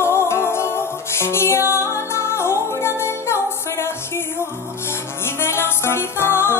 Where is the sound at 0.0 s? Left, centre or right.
Left.